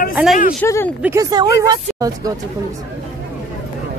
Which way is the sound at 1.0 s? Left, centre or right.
Centre.